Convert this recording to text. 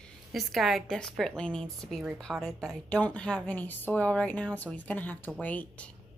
This guy desperately needs to be repotted, but I don't have any soil right now, so he's gonna have to wait.